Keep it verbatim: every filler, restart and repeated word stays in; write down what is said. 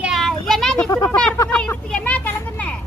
என்ன இத்துணுண்டா இருக்குங்க, இதுக்கு என்ன கிழங்குன்னு?